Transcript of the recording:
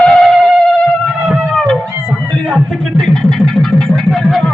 சங்கிலியை அத்துக்கிட்டு.